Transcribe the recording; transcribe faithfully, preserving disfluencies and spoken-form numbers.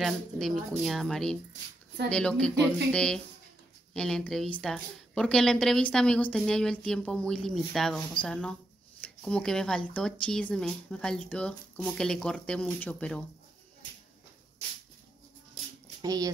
De mi cuñada Marín, de lo que conté en la entrevista. Porque en la entrevista, amigos, tenía yo el tiempo muy limitado, o sea, no, como que me faltó chisme, me faltó, como que le corté mucho, pero ella.